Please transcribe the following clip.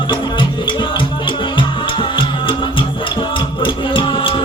(no speech)